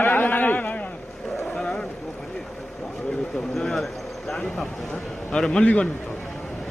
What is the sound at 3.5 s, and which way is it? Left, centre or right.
A man's voice, centre.